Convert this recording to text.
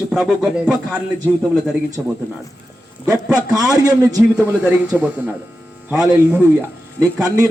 ప్రభు గొప్ప కార్యం జీవితంలో జరిగించబోతున్నాడు. గొప్ప కార్యం నీ జీవితంలో జరిగించబోతున్నాడు. హల్లెలూయా. నీ కన్నీరు.